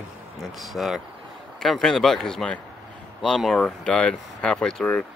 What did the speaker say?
It's kind of a pain in the butt because my lawnmower died halfway through.